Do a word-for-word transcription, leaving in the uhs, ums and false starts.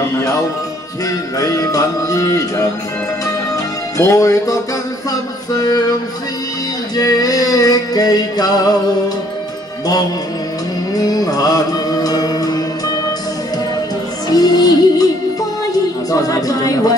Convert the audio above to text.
有千里問伊人，每當更深相思憶記舊夢痕。多謝晒。